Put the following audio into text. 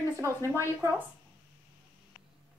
Mr. Bolton, why are you cross?